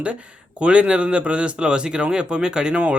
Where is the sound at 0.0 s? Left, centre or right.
Right.